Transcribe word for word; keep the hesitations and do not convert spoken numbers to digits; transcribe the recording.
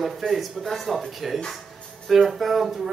The face, but that's not the case. They are found throughout.